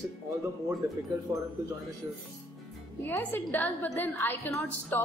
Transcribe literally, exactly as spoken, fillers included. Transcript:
It all the more difficult for him to join a show? Yes, it does, but then I cannot stop.